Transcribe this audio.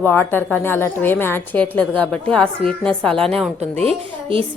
Water కానీ అలాంటివి ఏమి యాడ్ చేయట్లేదు కాబట్టి ఆ స్వీట్నెస్ అలానే ఉంటుంది. ఈ.